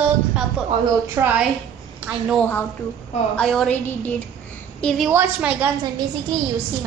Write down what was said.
Or he'll try. I know how to. Oh. I already did. If you watch my guns, and basically you see